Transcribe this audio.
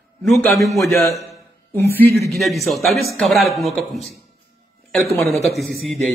Nunka ami N odja un fidju di Guiné-Bissau, talvez Cabral ku no ka kunsi. El ku manda no ka tisi si ideia.